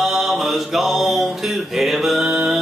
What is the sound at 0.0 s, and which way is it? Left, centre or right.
Mantra, centre.